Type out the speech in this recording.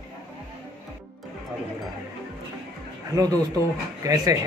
अब हो रहा है। हेलो दोस्तों, कैसे हैं?